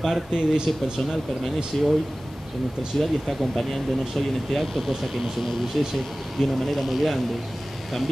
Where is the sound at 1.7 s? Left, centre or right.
Centre.